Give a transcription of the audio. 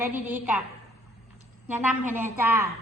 ดีๆ กะแนะนำให้แน่จ้า